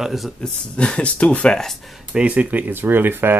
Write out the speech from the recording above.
It's too fast. Basically, it's really fast.